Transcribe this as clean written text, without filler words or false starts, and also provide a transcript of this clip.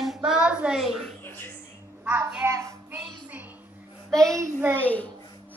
Busy. Again, busy. Busy.